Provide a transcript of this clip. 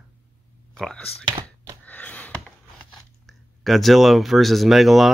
Classic. Godzilla vs. Megalon.